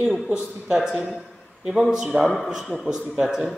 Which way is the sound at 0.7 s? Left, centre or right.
Centre.